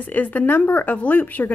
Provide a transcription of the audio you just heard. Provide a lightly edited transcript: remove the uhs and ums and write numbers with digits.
Is the number of loops you're going